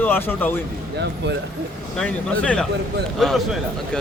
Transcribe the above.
Wash out ആവുകയും ചെയ്യും. കഴിഞ്ഞു, പ്രശ്നമില്ല, ഒരു പ്രശ്നമില്ല.